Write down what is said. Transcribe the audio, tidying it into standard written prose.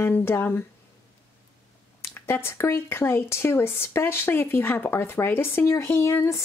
And that's great clay too, especially if you have arthritis in your hands.